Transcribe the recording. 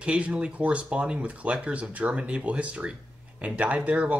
Occasionally corresponding with collectors of German naval history, and died there of a